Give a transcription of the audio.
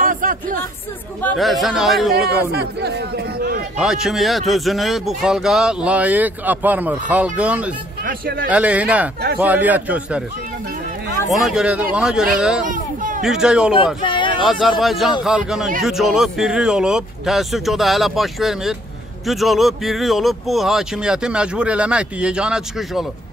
Deyəsən ayrı yolu qalmıyor. Hakimiyyət özünü bu xalqa layiq aparmır. Xalqın əleyhinə fəaliyyət göstərir. Ona görə də bircə yolu var. Azərbaycan xalqının güc olub, birlik olub, təəssüf ki, o da hələ baş vermir. Güc olub, birlik olub bu hakimiyyəti məcbur eləməkdir, yeganə çıxış yolu.